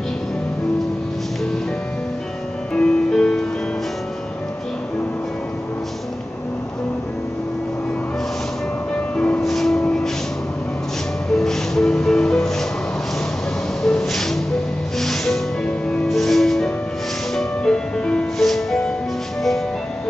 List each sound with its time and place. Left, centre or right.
2.7 s music: centre
8.9 s music: left
9.4 s music: centre
11.3 s music: centre
13.8 s music: centre
15.6 s music: centre
16.1 s music: centre
18.4 s music: centre